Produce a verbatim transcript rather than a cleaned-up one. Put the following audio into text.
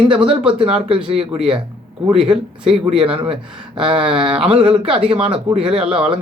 இந்த முதல் பத்து நாட்கள் செய்யக்கூடிய கூலிகள், செய்யக்கூடிய நன்மை அமல்களுக்கு அதிகமான கூலிகளை அல்லாஹ் வழங்க.